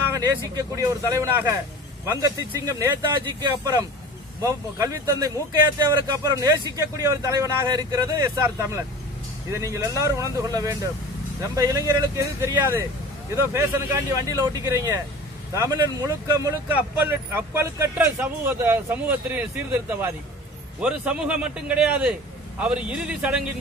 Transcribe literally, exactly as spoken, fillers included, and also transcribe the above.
நேசிக்கக்கூடிய ஒரு தலைவனாக, வங்கத்து சிங்கம் நேதாஜிக்கு அப்புறம், கல்வித்தந்தை மூக்கையாத்தேவருக்கு அப்புறம் நேசிக்கக்கூடிய ஒரு தலைவனாக இருக்கிறது எஸ் ஆர் தமிழன். இதை நீங்கள் எல்லாரும் உணர்ந்து கொள்ள வேண்டும். ரொம்ப இளைஞர்களுக்கு எதுவும் தெரியாது, ஏதோ பேஷனுக்காண்டி வண்டியில ஓட்டிக்கிறீங்க. தமிழன் முழுக்க முழுக்க அப்பல் அப்பழுக்கற்ற சமூக சமூகத்தின் சீர்திருத்தவாதி. ஒரு சமூகம் மட்டும் கிடையாது. அவர் இறுதி சடங்கின்.